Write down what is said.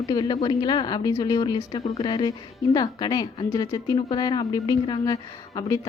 விட்டு வெளில போகிறீங்களா அப்படின்னு சொல்லி ஒரு லிஸ்ட்டை கொடுக்குறாரு. இந்தா கடன் 5,30,000 அப்படி இப்படிங்கிறாங்க. அப்படி.